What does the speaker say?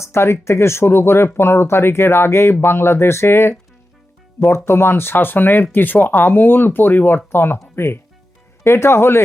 তারিখ থেকে শুরু করে 15 তারিখের আগেই বাংলাদেশে বর্তমান শাসনের কিছু আমূল পরিবর্তন হবে। এটা হলে।